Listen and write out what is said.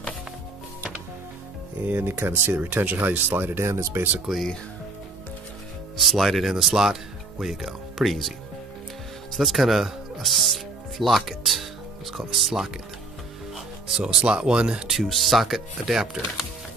And you kind of see the retention, how you slide it in is basically slide it in the slot, away you go. Pretty easy. So that's kind of a slocket. It's called a slocket. So slot 1 to socket adapter.